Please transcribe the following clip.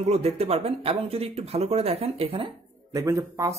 দেখতে পারবেন। এবং যদি একটু ভালো করে দেখেন, এখানে দেখবেন যে